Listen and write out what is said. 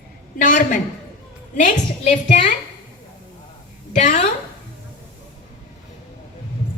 Normal. Next, left hand down.